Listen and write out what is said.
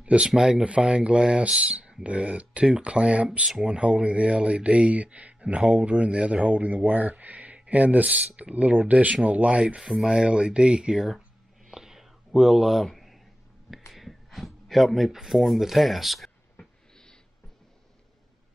This magnifying glass, the two clamps, one holding the LED and holder and the other holding the wire, and this little additional light from my LED here will help me perform the task.